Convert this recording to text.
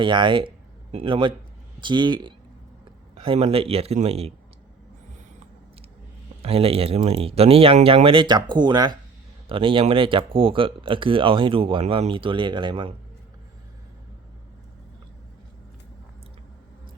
ยายเรามา ชี้ ให้มันละเอียดขึ้นมาอีก ให้ละเอียดขึ้นมาอีก ตอนนี้ยังไม่ได้จับคู่นะ ตอนนี้ยังไม่ได้จับคู่ก็คือเอาให้ดูก่อนว่ามีตัวเลขอะไรมั่ง